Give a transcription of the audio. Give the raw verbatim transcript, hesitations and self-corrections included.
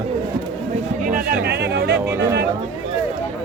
माशांचा लिलावाला आला.